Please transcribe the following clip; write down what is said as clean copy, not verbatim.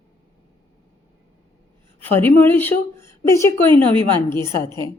ફરી મળીશું બીજી કોઈ નવી વાનગી સાથે.